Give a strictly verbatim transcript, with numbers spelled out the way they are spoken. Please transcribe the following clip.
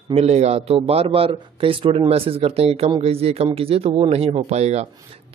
मिलेगा। तो बार बार कई स्टूडेंट मैसेज करते हैं कि कम कीजिए कम कीजिए, तो वो नहीं हो पाएगा।